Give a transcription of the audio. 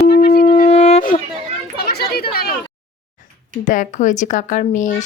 দেখো এই যে কাকার মেয়ে।